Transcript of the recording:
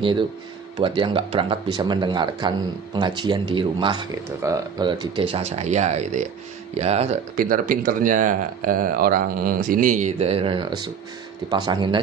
Itu buat yang nggak berangkat bisa mendengarkan pengajian di rumah gitu. Kalau di desa saya gitu ya, ya pinter-pinternya orang sini gitu, dipasangin.